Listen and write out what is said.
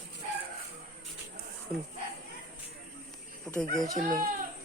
ফুল ফুটে গিয়েছিল।